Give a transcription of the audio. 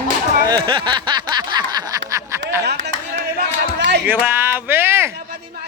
Lahat ng tira ni Max, sablay. Grabe! Dapat.